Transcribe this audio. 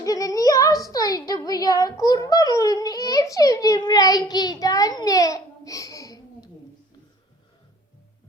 Niye hastaydı bu ya? Kurban olayım. En sevdiğim rengiydi anne.